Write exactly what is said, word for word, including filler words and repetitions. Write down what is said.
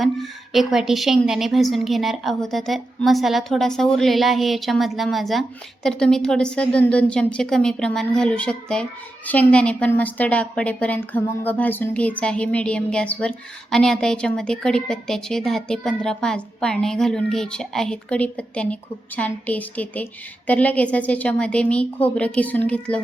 एक वाटी शेंगदाणे भाजून घेणार आहोत. आता मसाला थोडासा उरलेला आहे याच्यामधला माझा, तर तुम्ही थोडंसं दोन दोन चमचे कमी प्रमाण घालू शकताय. शेंगदाणे पण मस्त डाग पडेपर्यंत खमंग भाजून घ्यायचं आहे मीडियम गॅसवर. आणि आता याच्यामध्ये कढीपत्त्याचे दहा ते पंधरा पाच पाने घालून घ्यायचे आहेत. कढीपत्त्याने खूप छान टेस्ट येते. तर लगेचच याच्यामध्ये मी खोबरं किसून घेतलं.